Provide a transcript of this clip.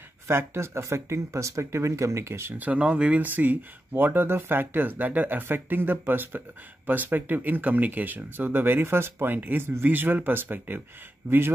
Factors affecting perspective in communication. So now we will see what are the factors that are affecting the perspective in communication. So the very first point is visual perspective. Visual